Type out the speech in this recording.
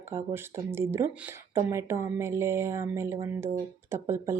ಆಗುವಷ್ಟು ತಂದಿದ್ದರು ಟೊಮೆಟೊ. ಆಮೇಲೆ ಒಂದು ತಪ್ಪಲು ಪಲ್ಯ.